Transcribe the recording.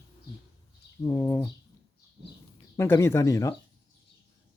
โอ้ มันก็มีเท่านี้เนาะ